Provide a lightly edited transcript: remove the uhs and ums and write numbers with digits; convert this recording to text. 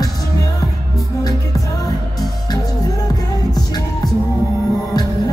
어쩌면 너에게 더 빠져들어갈지도 몰라.